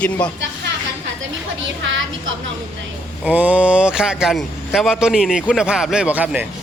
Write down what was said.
กินบ่ จะค่ากันค่ะ จะมีพอดีทานมีกรอบนอกนุ่มใน โอ้ค่ากัน แต่ว่าตัวนี้นี่คุณภาพเลยบ่ครับเนี่ย